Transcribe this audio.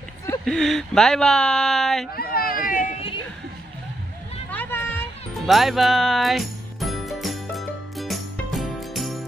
Bye bye. Bye bye. Bye bye.